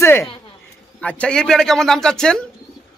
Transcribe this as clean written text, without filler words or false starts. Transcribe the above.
আচ্ছা, এই পেয়ারা কেমন দাম চাচ্ছেন?